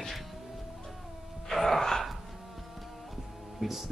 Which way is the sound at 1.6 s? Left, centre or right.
Centre.